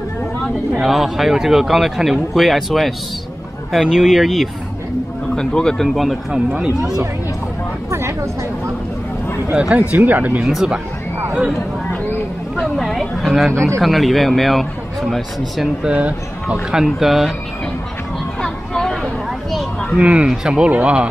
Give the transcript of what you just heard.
然后还有这个刚才看见乌龟 SOS，还有 New Year Eve，有很多个灯光的，看我们往里头走。跨年时候才有吗？它是景点的名字吧。看看咱们看看里面有没有什么新鲜的、好看的。像菠萝这个。嗯，像菠萝啊。